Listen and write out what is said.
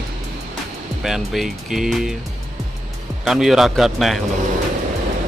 PNP iki kan wi ragat neh ngono lho.